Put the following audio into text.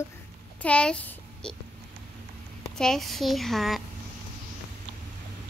Teshiha.